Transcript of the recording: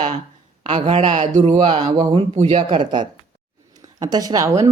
आघाडा, दुर्वा वाहून पूजा करतात. आता श्रावण.